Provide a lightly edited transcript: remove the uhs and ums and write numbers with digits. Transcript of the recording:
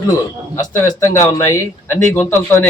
అస్తవ్యస్తంగా ఉన్నాయి. అన్ని గుంతలతోనే.